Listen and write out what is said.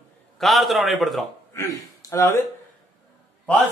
காரத்துடன் வினைப்படுத்துறோம். அதாவது.